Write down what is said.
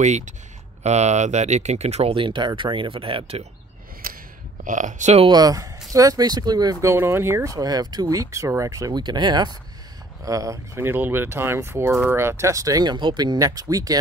Weight that it can control the entire train if it had to. So that's basically what we have going on here. So I have 2 weeks, or actually a week and a half. We need a little bit of time for testing. I'm hoping next weekend.